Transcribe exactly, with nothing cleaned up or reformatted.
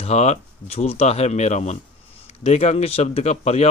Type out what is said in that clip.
धार झूलता है मेरा मन। रेखांकित शब्द का पर्याय।